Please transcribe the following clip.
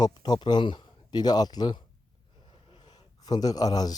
Toprağın Dili adlı fındık arazisi.